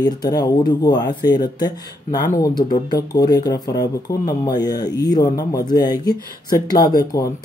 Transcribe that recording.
ಇರ್ತಾರೆ. ಅವರಿಗೂ ಆಸೆ ಇರುತ್ತೆ, ನಾನು ಒಂದು ದೊಡ್ಡ ಕೊರಿಯೋಗ್ರಾಫರ್ ಆಗಬೇಕು, ನಮ್ಮ ಹೀರೋನ ಮದುವೆ ಆಗಿ ಸೆಟ್ಲ್ ಆಗಬೇಕು ಅಂತ.